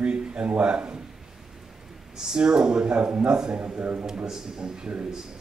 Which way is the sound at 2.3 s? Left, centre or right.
Right.